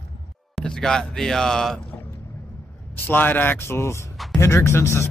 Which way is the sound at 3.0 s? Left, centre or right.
Left.